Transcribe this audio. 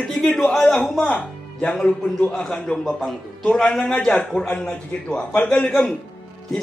Ketiga, doa lahuma. Jangan lupa doakan dong bapang tu. Quran ngajar, Quran ngajar kita. Hafal kali kamu.